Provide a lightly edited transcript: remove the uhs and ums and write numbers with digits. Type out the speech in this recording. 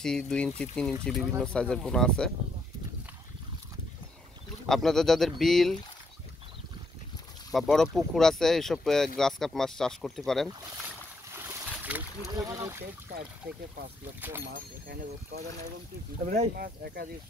2 ইঞ্চি, 3 ইঞ্চি বিভিন্ন সাইজের পোনা আছে। আপনাদের যাদের বিল বা বড় পুকুর আছে, এসব গ্রাস কাপ মাছ চাষ করতে পারেন। এই কৃষি 4 থেকে 5 লক্ষ মাছ এখানে উৎপাদন এবং কি মাছ একাধিক।